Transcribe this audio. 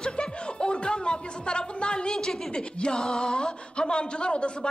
Organ mafyası tarafından linç edildi. Ya hamamcılar odası.